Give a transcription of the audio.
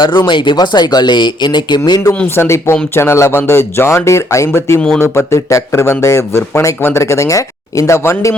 அருமை விவசாயிகளே, இன்னைக்கு மீண்டும் சந்திப்போம் சேனல்ல வந்து John Deere 5310 tractor வந்து விற்பனைக்கு வந்திருக்குதுங்க. இந்த வண்டி.